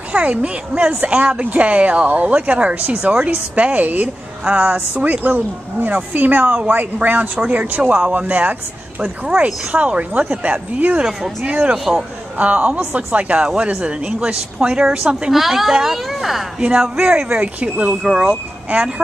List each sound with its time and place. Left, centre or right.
0.1 s speech: right
11.7 s speech: centre
12.4 s speech: right
15.3 s a woman's voice: centre
16.5 s speech: centre
18.0 s speech: centre
18.3 s speech: right